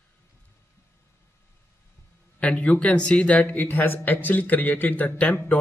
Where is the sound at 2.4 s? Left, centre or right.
Left.